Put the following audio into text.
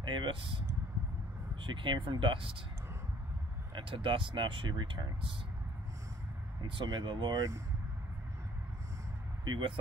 Avis, she came from dust, and to dust now she returns. And so may the Lord be with